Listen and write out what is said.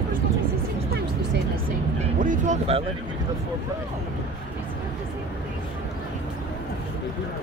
Six times to say the same thing. What are you talking about? I let you give you the full price. It's not the same thing.